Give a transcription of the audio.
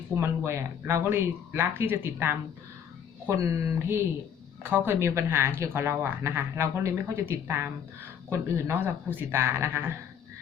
ครูมารวยอ่ะเราก็เลยรักที่จะติดตาม คนที่เขาเคยมีปัญหาเกี่ยวกับเราอ่ะนะคะ เราก็เลยไม่ค่อยจะติดตามคนอื่นนอกจากครูสิตานะคะ